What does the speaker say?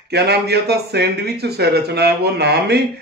क्या नाम दिया था? सैंडविच संरचना है वो नाम।